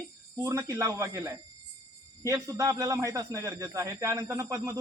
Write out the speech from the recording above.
पूर्ण किल्ला उभा केलाय, हे सुद्धा आपल्याला माहित असणं गरजेचं आहे. त्यानंतर पद्मदूत.